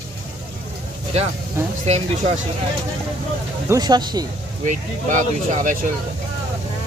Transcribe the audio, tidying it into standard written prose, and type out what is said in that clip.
এটা? হ্যাঁ। Same 280। 280। Wait বা 200, 250।